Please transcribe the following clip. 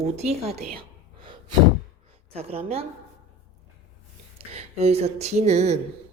5D가 돼요. 자, 그러면 여기서 D는